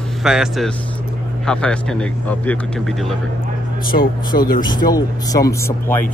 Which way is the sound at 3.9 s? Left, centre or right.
Left.